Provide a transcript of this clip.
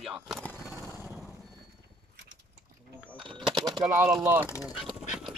توكل على الله.